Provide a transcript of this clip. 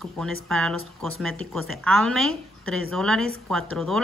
Cupones para los cosméticos de Almay, $3, $4.